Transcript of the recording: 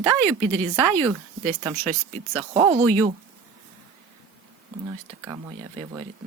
Підрізаю, десь там щось підзаховую. Ось така моя виворітна.